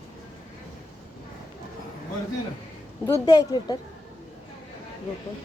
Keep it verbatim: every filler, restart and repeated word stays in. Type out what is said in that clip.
भरते ना. दूध द्या एक लिटर. गोकुळ.